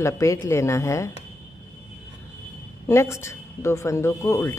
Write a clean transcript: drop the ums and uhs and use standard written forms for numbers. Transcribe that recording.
लपेट लेना है। नेक्स्ट दो फंदों को उल्टा।